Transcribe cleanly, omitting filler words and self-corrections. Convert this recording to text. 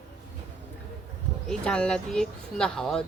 এই জানলা দিয়ে খুব সুন্দর হাওয়া।